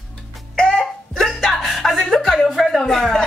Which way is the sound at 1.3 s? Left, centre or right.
Centre.